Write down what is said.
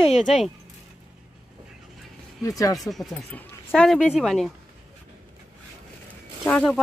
यो चाहिँ? यो 450। साह्रै बेसी भन्यो। 400।